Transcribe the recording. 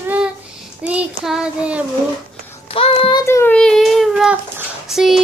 Nikademu. Kadri.